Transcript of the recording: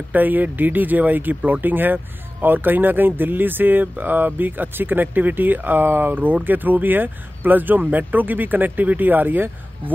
है ये DDJAY की प्लॉटिंग है और कहीं ना कहीं दिल्ली से भी अच्छी कनेक्टिविटी रोड के थ्रू भी है, प्लस जो मेट्रो की भी कनेक्टिविटी आ रही है।